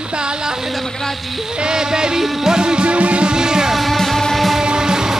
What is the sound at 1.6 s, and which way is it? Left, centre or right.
Music, centre.